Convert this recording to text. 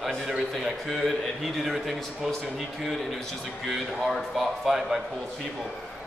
I did everything I could, and he did everything he's supposed to, and he could, and it was just a good, hard-fought fight by both people.